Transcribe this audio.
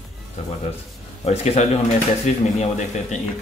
ज़बरदस्त। और इसके साथ जो हमें एसेसरीज मिली हैं वो देख लेते हैं। एक।